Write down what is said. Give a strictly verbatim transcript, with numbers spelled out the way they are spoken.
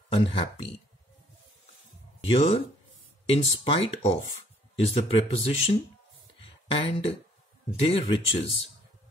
unhappy. Here, in spite of is the preposition and their riches.